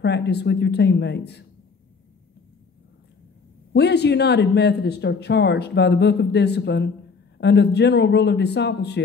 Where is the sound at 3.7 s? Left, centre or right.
Left.